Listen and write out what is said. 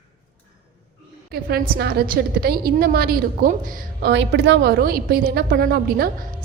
Okay friends, நான் அரைச்சி எடுத்துட்டேன். இந்த மாதிரி இருக்கும், இப்படி தான் வரும். இப்போ இது என்ன பண்ணணும் அப்படின்னா,